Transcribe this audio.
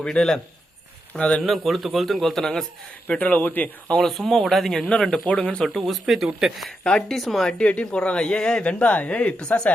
விடலை. அதை இன்னும் கொளுத்து கொளுத்துன்னு கொளுத்துனாங்க. பெட்ரோலை ஊற்றி அவங்கள சும்மா விடாதீங்க, இன்னும் ரெண்டு போடுங்கன்னு சொல்லிட்டு உஸ்பேத்தி விட்டு அடி சும்மா அடி அடின்னு போடுறாங்க. ஏ ஏ வெண்பா, ஏய் பிசாச.